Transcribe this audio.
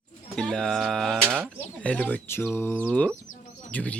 पिला, हेलो बच्चों, जुबरी।